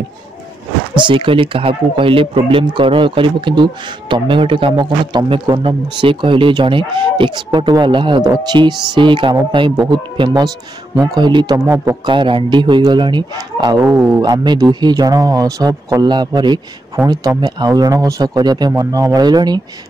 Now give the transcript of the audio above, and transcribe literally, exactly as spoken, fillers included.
ସେ କହିଲେ, କାହାକୁ କହିଲେ ପ୍ରୋବ୍ଲେମ୍ କର କରିବ, କିନ୍ତୁ ତମେ ଗୋଟେ କାମ କରୁନ, ତମେ କରୁନ। ସେ କହିଲେ, ଜଣେ ଏକ୍ସପର୍ଟ ବାଲା ଅଛି, ସେ କାମ ପାଇଁ ବହୁତ ଫେମସ୍। ମୁଁ କହିଲି, ତମ ପକ୍କା ରାଣ୍ଡି ହୋଇଗଲଣି, ଆଉ ଆମେ ଦୁହେଁ ଜଣଙ୍କ ସହ କଲା ପରେ ପୁଣି ତମେ ଆଉ ଜଣଙ୍କ ସହ କରିବା ପାଇଁ ମନ ବଳେଇଲଣି।